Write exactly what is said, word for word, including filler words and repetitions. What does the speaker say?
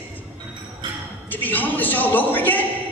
To be homeless all over again?